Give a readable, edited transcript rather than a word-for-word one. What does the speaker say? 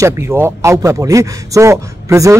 က်ပြီးတော့အောက်ဘက်ပေါ့လေ။ဆိုတော့ Brazil